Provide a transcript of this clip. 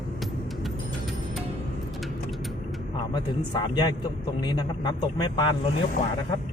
มาถึงสามแยกตรงนี้นะครับ น้ำตกแม่ปานเราเลี้ยวขวานะครับ